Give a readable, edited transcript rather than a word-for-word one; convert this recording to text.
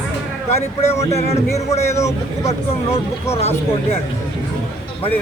కానీ ఇప్పుడేమంటున్నాడు, మీరు కూడా ఏదో బుక్ పట్టుకొని నోట్ బుక్లో రాసుకోండి అంటే. మళ్ళీ.